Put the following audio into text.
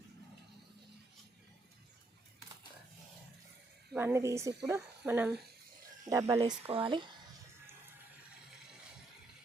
ఇవన్నీ తీసి ఇప్పుడు మనం డబ్బాలు వేసుకోవాలి.